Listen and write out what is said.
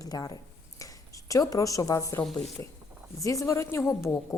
Що прошу вас зробити? Зі зворотнього боку.